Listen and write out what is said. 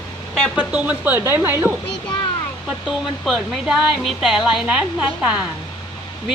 แต่ประตูมันเปิดได้ไหมลูก ไม่ได้ ประตูมันเปิดไม่ได้ มีแต่อะไรนะ หน้าต่าง